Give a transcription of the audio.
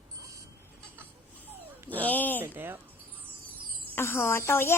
เย้ เสร็จแล้ว โอ้โหโตเย